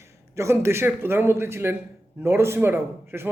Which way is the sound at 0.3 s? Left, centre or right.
Right.